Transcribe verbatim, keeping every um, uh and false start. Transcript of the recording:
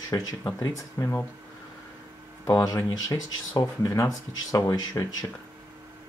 Счетчик на тридцать минут. В положении шесть часов двенадцатичасовой счетчик.